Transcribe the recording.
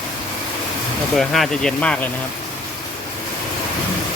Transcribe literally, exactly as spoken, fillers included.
ถ้าเบอร์ห้าจะเย็นมากเลยนะครับ